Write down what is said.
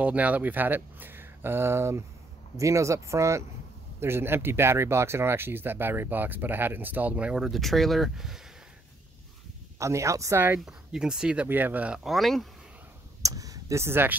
Old now that we've had it. Vino's up front. There's an empty battery box. I don't actually use that battery box, but I had it installed when I ordered the trailer. On the outside, you can see that we have an awning. This is actually